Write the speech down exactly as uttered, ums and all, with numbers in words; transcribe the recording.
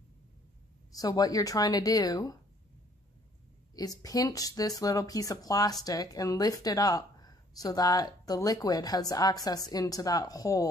So what you're trying to do is pinch this little piece of plastic and lift it up so that the liquid has access into that hole.